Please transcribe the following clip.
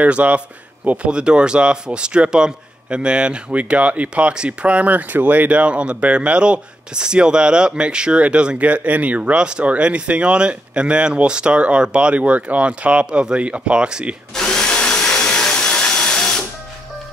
Off. We'll pull the doors off, we'll strip them, and then we got epoxy primer to lay down on the bare metal to seal that up, make sure it doesn't get any rust or anything on it, and then we'll start our bodywork on top of the epoxy.